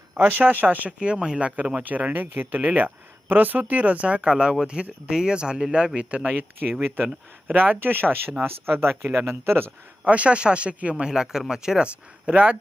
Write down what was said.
अशा शासकीय महिला कर्मचाऱ्याने घेतलेल्या प्रसूती रजा कालावधीत देय झालेल्या वेतनाइतके वेतन राज्य शासनास अदा केल्यानंतरच अशा शासकीय महिला कर्मचाऱ्यास राज्य.